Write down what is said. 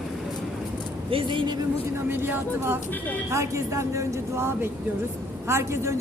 Ve Zeynep'in bugün ameliyatı var. Herkesten de önce dua bekliyoruz. Herkes önce.